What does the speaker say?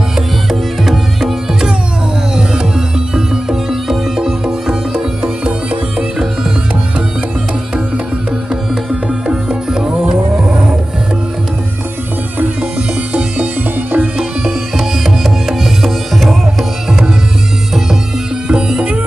(no speech)